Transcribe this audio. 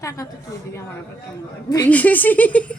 টাকা তো তুই দিবি, আমার আবার কেমন লাগবে?